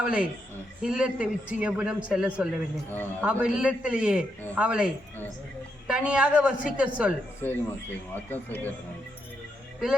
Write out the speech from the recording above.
அவளை இல்லத்தை விட்டு எவ்விடம் செல்ல சொல்லவில்லை. அவ இல்லத்திலேயே அவளை தனியாக வசிக்க சொல். சரிம்மா சரிம்மா, அதான் சார் கேட்டேன் நான்.